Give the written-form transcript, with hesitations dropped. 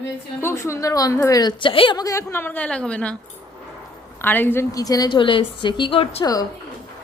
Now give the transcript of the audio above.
খুব সুন্দর গন্ধ বেরোচ্ছে। এই আমাকে এখন আমার গায়ে লাগাবে না। আরেকজন কিচেনে চলে এসছে, কি করছো?